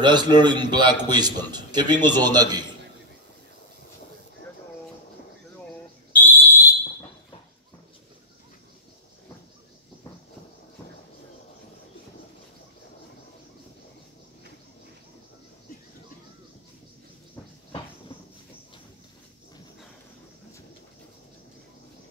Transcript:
Wrestler in black waistband, Kevinguzo Nagi.